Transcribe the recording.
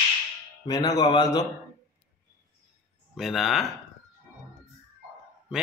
मैना को आवाज़ दो। मैना।